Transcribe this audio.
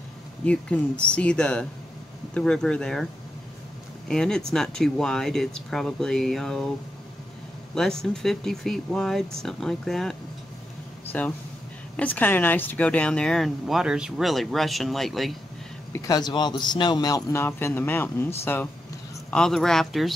You can see the river there, and it's not too wide. It's probably, oh, less than 50 feet wide, something like that. So it's kind of nice to go down there, and water's really rushing lately because of all the snow melting off in the mountains. So all the rafters.